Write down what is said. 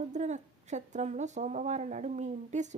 ఆరుద్ర నక్షత్రంలో సోమవారం నాడు మీ ఇంటి